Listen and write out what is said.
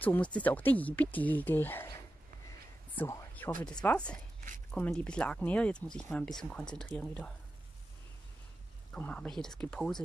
So muss das auch der Jibi-Degel. So, ich hoffe, das war's. Jetzt kommen die ein bisschen arg näher. Jetzt muss ich mal ein bisschen konzentrieren wieder. Guck mal, aber hier das Gepose.